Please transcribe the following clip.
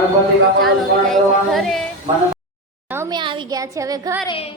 ચાલો, હવે જાય છે ઘરે. અમે આવી ગયા છે હવે ઘરે.